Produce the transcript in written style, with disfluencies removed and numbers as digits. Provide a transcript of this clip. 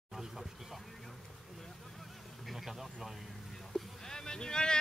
Au bout d'un quart d'heure, j'aurais eu.